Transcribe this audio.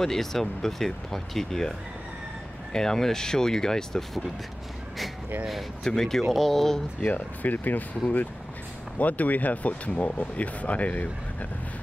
It's a birthday party here, and I'm gonna show you guys the food. Yeah. To make you all, yeah, Filipino food. What do we have for tomorrow? If I have.